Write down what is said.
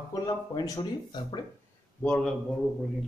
করলাম, পয়েন্ট সরিয়ে তারপরে বর্গ করে নিলাম।